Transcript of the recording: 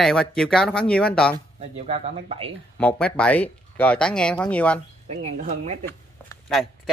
Này và chiều cao nó khoảng nhiêu anh Toàn? Đây, chiều cao khoảng 1m7. 1m7. Rồi tán ngang khoảng nhiêu anh? Tán ngang hơn mét đi. Đây.